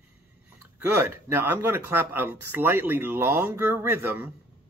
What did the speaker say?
Good. Now I'm going to clap a slightly longer rhythm.